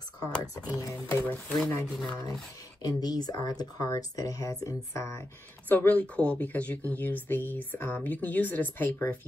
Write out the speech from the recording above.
Cards, and they were $3.99, and these are the cards that it has inside. So really cool because you can use these. You can use it as paper if you